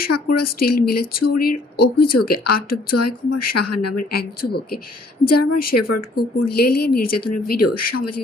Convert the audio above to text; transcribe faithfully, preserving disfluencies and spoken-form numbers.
Sakura still মিলে চুরির অভিযোগে আটক জয়কুমার সাহা নামের এক যুবককে জার্মান শেফার্ড কুকুর লেলিয়ে নির্যাতনের ভিডিও সামাজিক।